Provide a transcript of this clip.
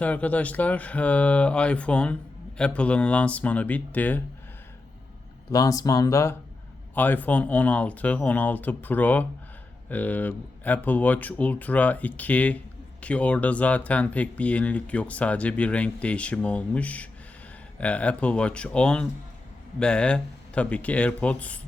Arkadaşlar, iPhone, Apple'ın lansmanı bitti. Lansmanda iPhone 16, 16 Pro, Apple Watch Ultra 2 ki orada zaten pek bir yenilik yok, sadece bir renk değişimi olmuş. Apple Watch 10 ve tabii ki AirPods.